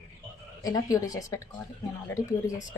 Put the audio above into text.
ఇలా ప్యూరీ చేసి పెట్టుకోవాలి. నేను ఆల్రెడీ ప్యూరీ చేసి.